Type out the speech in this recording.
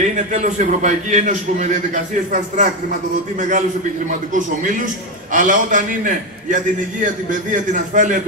Είναι τέλος η Ευρωπαϊκή Ένωση που με διαδικασίες fast track χρηματοδοτεί μεγάλους επιχειρηματικούς ομίλους, αλλά όταν είναι για την υγεία, την παιδεία, την ασφάλεια.